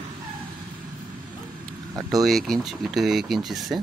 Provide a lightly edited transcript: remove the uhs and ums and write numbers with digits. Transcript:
అటు 1 ఇంచ్ ఇటు 1 ఇంచ్ ఇస్తే.